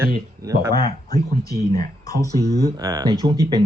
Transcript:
ที่บอกว่าเฮ้ยคนจีนเนี่ยเขาซื้อในช่วงที่เป็น